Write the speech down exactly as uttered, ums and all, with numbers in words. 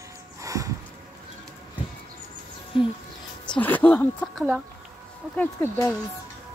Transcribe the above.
تبارك الله مثقلة وكانت كدابز.